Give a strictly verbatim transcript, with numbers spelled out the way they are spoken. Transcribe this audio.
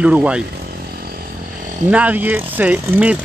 Uruguay. Nadie se mete.